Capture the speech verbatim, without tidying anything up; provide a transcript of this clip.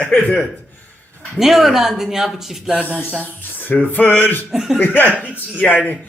Evet evet. Ne öğrendin ya bu çiftlerden sen? Sıfır. Yani hiç yani.